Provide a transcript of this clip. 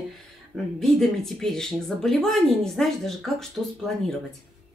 Видами теперешних заболеваний, не знаешь даже, как что спланировать.